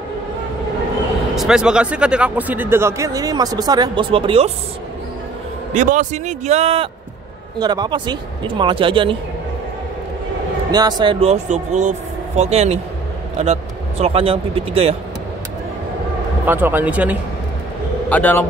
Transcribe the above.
Space bagasi ketika kursi didegakin ini masih besar ya buat sebuah Prius. Di bawah sini dia nggak ada apa-apa sih, ini cuma laci aja nih. Ini AC 220 voltnya nih. Ada colokan yang PP3 ya, bukan colokan Indonesia nih. Ada lampu.